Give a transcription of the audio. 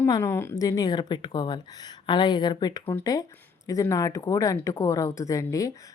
మనం దీన్ని ఎగరపెట్టుకోవాలి. అలా ఎగరపెట్టుకుంటే ఇది నాటుకోడి అంటుకూర అవుతుందండి.